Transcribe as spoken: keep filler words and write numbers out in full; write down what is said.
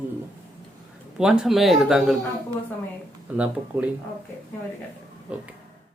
പോവാൻ സമയമായില്ല താങ്കൾക്ക്? ആ, പോവാൻ സമയമായി. എന്നാ പൊക്കോളി. ഓക്കെ, ഞാൻ ഒരുങ്ങട്ടെ. ഓക്കെ.